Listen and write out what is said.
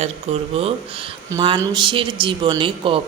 করব মানুষের জীবনে।